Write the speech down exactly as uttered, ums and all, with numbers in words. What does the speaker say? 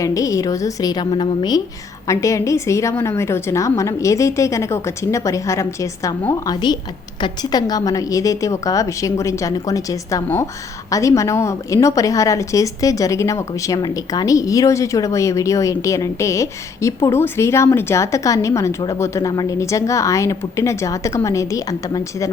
అండి ఈరోజు శ్రీరామనవమి అంటే అండి, శ్రీరామనవమి రోజున మనం ఏదైతే కనుక ఒక చిన్న పరిహారం చేస్తామో అది ఖచ్చితంగా మనం ఏదైతే ఒక విషయం గురించి అనుకొని చేస్తామో అది మనం ఎన్నో పరిహారాలు చేస్తే జరిగిన ఒక విషయం అండి. కానీ ఈరోజు చూడబోయే వీడియో ఏంటి అని అంటే, ఇప్పుడు శ్రీరాముని జాతకాన్ని మనం చూడబోతున్నామండి. నిజంగా ఆయన పుట్టిన జాతకం అనేది అంత మంచిదనమాట.